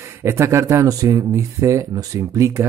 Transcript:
Esta carta nos dice, nos implica.